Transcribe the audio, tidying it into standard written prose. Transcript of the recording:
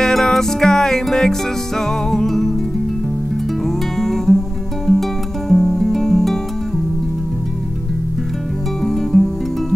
And our sky makes a soul. Ooh.